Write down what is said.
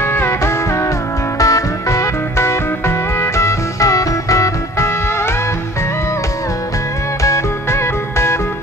(no speech)